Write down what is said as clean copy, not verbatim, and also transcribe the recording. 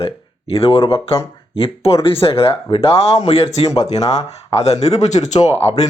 இது ஒரு பக்கம். இப்போ ரிலீஸ் ஆகிற விடாமுயற்சியும் பார்த்தீங்கன்னா அதை நிரூபிச்சிருச்சோ அப்படின்னு.